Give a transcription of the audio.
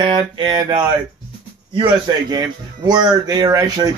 And USA games where they are actually